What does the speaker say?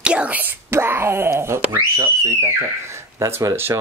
Ghost. Oh, here, see, back up. That's what it's showing.